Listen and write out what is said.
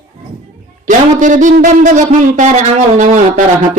কিয়ামতের দিন বান্দা যখন তার আমলনামা তার হাতে।